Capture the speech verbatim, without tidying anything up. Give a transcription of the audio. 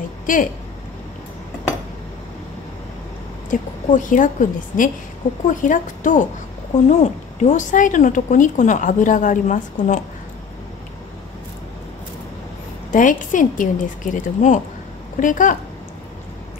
いて、でここを開くんですね。ここを開くと、ここの両サイドのとこにこの油があります。この唾液腺っていうんですけれども、これが。